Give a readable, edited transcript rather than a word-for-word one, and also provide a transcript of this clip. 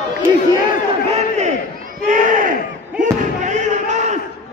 Y si esta gente quiere una caída más,